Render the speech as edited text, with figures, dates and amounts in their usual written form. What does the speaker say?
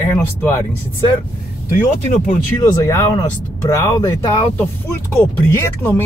Eno stvar, in sicer Toyotino poročilo za javnost pravi, da je ta avto ful tako prijetno.